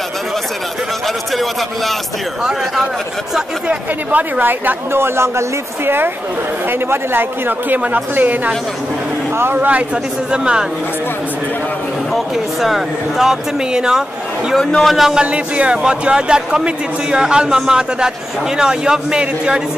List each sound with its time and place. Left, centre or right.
1.0 s a man's voice: centre
3.6 s speech: right
6.7 s speech: right
10.3 s a man's voice: centre
12.6 s a man's voice: centre
15.1 s a man's voice: centre